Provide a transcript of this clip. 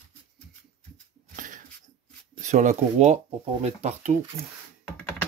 Sur la courroie pour pas en mettre partout.